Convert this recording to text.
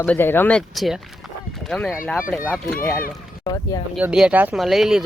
બધા રમે જ છે, રમે એટલે આપણે વાપરી લે. હાલો, અત્યારે આમ જો બે હાથમાં લઈ લીધું.